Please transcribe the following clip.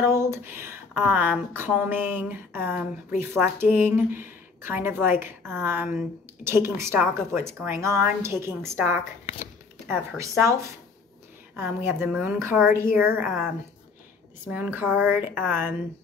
Settled, calming, reflecting, kind of like taking stock of what's going on, taking stock of herself. We have the moon card here. This moon card.